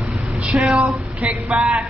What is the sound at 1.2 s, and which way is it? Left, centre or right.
Music, right.